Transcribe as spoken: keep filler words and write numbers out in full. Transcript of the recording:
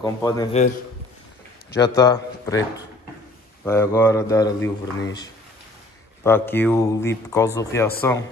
Como podem ver, já está preto. Vai agora dar ali o verniz. Para aqui o lip causou reação.